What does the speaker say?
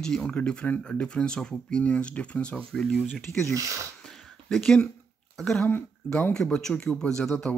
जी, उनके difference of opinions, difference of values है, ठीक है जी। लेकिन अगर हम गांव के बच्चों के ऊपर ज़्यादा।